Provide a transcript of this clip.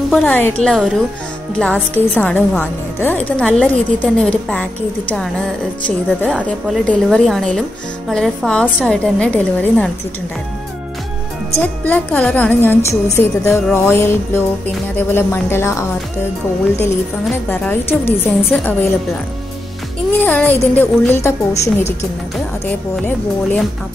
സിമ്പിളായിട്ടുള്ള ഒരു ഗ്ലാസ് കേസാണ് വാങ്ങിയത്. ഇത് നല്ല രീതിയിൽ തന്നെ ഇവർ പാക്ക് ചെയ്തിട്ടാണ് ചെയ്തത്. അതേപോലെ ഡെലിവറി ആണെങ്കിലും വളരെ ഫാസ്റ്റായിട്ട് തന്നെ ഡെലിവറി നടത്തിയിട്ടുണ്ടായിരുന്നു. ജെറ്റ് ബ്ലാക്ക് കളറാണ് ഞാൻ ചൂസ് ചെയ്തത്. റോയൽ ബ്ലൂ, പിന്നെ അതേപോലെ മണ്ഡല art, gold leaf, അങ്ങനെ variety of designs available ആണ്. ഇങ്ങനെയാണ് ഇതിന്റെ ഉള്ളിലത്തെ പോർഷൻ ഇരിക്കുന്നത്. അതേപോലെ വോളിയം അപ്പ്.